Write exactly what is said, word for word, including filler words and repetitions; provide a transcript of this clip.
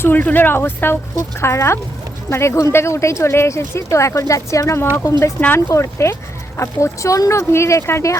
চুল টুলের অবস্থাও খুব খারাপ, মানে ঘুম থেকে উঠেই চলে এসেছি। তো এখন যাচ্ছি আমরা মহাকুম্ভে স্নান করতে, আর প্রচণ্ড ভিড় এখানে।